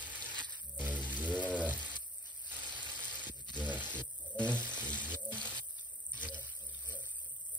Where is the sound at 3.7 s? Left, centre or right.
Right.